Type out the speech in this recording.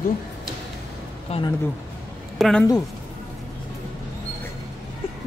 कहाँ नंदू? नंदू।